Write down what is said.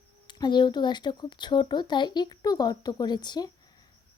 যেহেতু গাছটা খুব ছোট তাই একটু গর্ত করেছি।